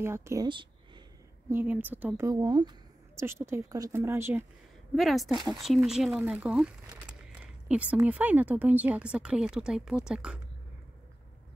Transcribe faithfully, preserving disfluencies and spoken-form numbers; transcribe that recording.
Jakieś. Nie wiem, co to było. Coś tutaj w każdym razie wyrasta od ziemi zielonego. I w sumie fajne to będzie, jak zakryję tutaj płotek.